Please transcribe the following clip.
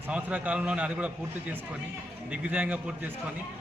సంవత్సర కాలంలోనే అది కూడా పూర్తి చేసుకొని, దిగ్విజయంగా పూర్తి చేసుకొని.